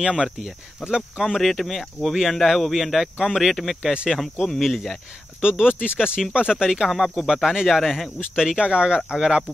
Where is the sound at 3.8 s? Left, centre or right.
Right.